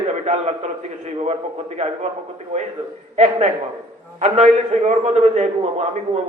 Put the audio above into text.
যাবে। এটা আল্লাহর তরফ থেকে, সেই বাবার পক্ষ থেকে, আমি বাবার পক্ষ থেকে হয়ে যাবে এক না এক ভাবে। আর নইলে সেই বাবার কদমে যে ঘুমাবো, আমি ঘুমাবো।